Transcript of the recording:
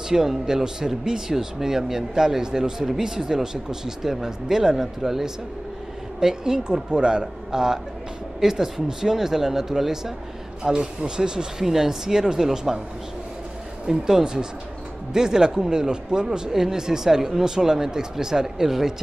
De los servicios medioambientales, de los servicios de los ecosistemas, de la naturaleza, e incorporar a estas funciones de la naturaleza a los procesos financieros de los bancos. Entonces, desde la Cumbre de los Pueblos es necesario no solamente expresar el rechazo.